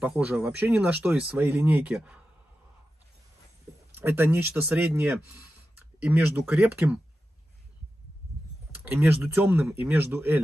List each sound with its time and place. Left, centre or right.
0.0 s speech: centre
3.9 s speech: centre
8.7 s speech: centre